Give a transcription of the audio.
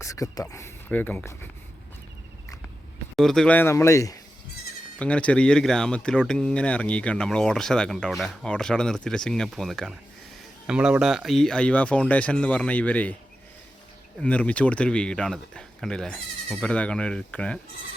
എത്താം. ഉപയോഗിക്കാം നമുക്ക്. സുഹൃത്തുക്കളെ, നമ്മളേ ഇപ്പം ഇങ്ങനെ ചെറിയൊരു ഗ്രാമത്തിലോട്ട് ഇങ്ങനെ ഇറങ്ങിയിട്ടുണ്ട്. നമ്മൾ ഓട്ടോറിക്ഷ ഇതാക്കണ്ട, അവിടെ ഓട്ടോറിക്ഷ അവിടെ നിർത്തിയിട്ട് ഇങ്ങനെ പോകുന്ന നിൽക്കുകയാണ്. നമ്മളവിടെ ഈ ഐവ ഫൗണ്ടേഷൻ എന്ന് പറഞ്ഞ ഇവരെ നിർമ്മിച്ചു കൊടുത്തൊരു വീടാണിത്. കണ്ടില്ലേ? മൂപ്പരതാക്കണ എടുക്കണ.